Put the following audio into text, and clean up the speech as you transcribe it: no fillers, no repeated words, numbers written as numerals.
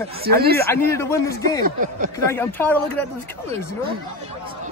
I needed to win this game because I'm tired of looking at those colors, you know?